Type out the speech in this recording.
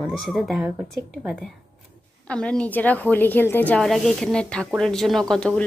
আমাদের সাথে দেখা করছি একটু বাদে। আমরা নিজেরা হোলি খেলতে যাওয়ার আগে এখানে ঠাকুরের জন্য কতগুলো।